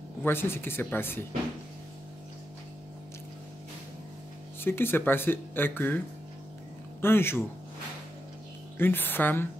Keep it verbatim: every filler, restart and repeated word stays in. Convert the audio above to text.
Voici ce qui s'est passé. Ce qui s'est passé est que un jour, une femme